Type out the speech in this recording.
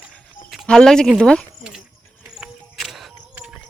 ভালো লাগছে কিন্তু বল।